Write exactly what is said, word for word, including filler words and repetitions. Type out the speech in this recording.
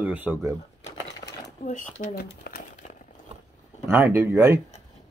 Those are so good. We'll split them. All right, dude, you ready?